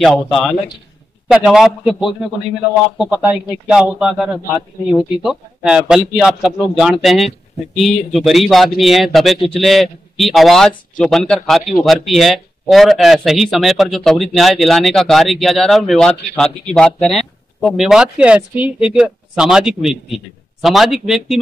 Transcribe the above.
क्या होता। हालांकि इसका जवाब मुझे खोजने को नहीं मिला, वो आपको पता है कि क्या होता अगर खाकी नहीं होती तो। बल्कि आप सब लोग जानते हैं कि जो गरीब आदमी है, दबे कुचले की आवाज जो बनकर खाकी उभरती है और सही समय पर जो त्वरित न्याय दिलाने का कार्य किया जा रहा है। और मेवात की खाकी की बात करें तो मेवात के एसपी एक सामाजिक व्यक्ति है। सामाजिक व्यक्ति।